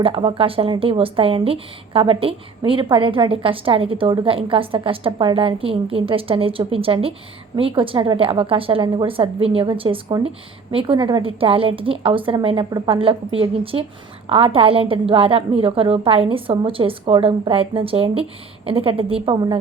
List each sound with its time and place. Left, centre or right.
0.0 s a woman's voice: right